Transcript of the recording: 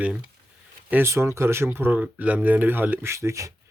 En son karışım problemlerini bir halletmiştik.